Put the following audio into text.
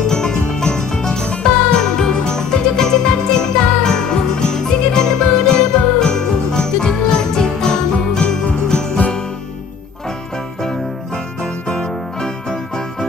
Bandung, tunjukkan cita-citamu, singkirkan debu-debumu, tujulah citamu.